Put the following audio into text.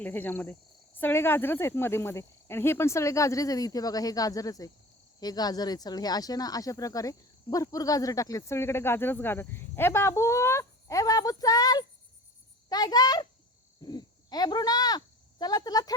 ह्याच्यामध्ये सगळे गाजरच आहेत मध्ये मध्ये. आणि हे पण सगळे गाजरेच आहेत. इथे बघा, हे गाजरच आहे, हे गाजर आहेत सगळे. हे असे ना अशा प्रकारे भरपूर गाजरं टाकलेत, सगळीकडे गाजरच गाजर. ए बाबू, ए बाबू, चाल टायगर, ए ब्रुनो, चला चला.